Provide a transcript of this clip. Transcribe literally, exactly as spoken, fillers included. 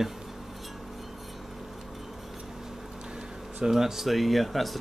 So that's the uh, that's the.